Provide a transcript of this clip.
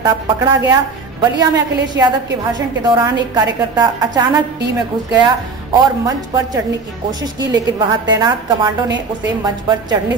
पकड़ा गया। बलिया में अखिलेश यादव के भाषण के दौरान एक कार्यकर्ता अचानक टी में घुस गया और मंच पर चढ़ने की कोशिश की, लेकिन वहां तैनात कमांडो ने उसे मंच पर चढ़ने।